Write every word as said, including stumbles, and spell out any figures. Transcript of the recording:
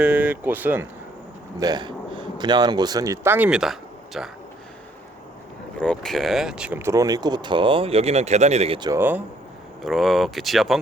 곳은, 네, 분양하는 곳은 이 땅입니다. 자, 이렇게 지금 들어오는 입구부터 여기는 계단이 되겠죠. 이렇게 지하.